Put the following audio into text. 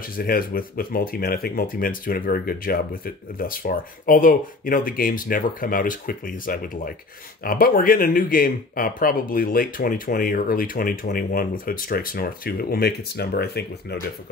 As it has with Multiman. I think Multiman's doing a very good job with it thus far. Although, you know, the games never come out as quickly as I would like. But we're getting a new game probably late 2020 or early 2021 with Hood Strikes North 2. It will make its number, I think, with no difficulty.